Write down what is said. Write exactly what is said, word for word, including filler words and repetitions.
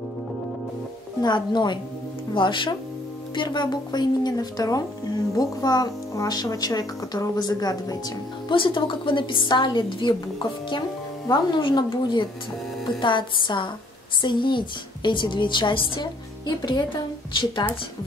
На одной ваша первая буква имени, на втором буква вашего человека, которого вы загадываете. После того, как вы написали две буковки, вам нужно будет пытаться соединить эти две части и при этом читать.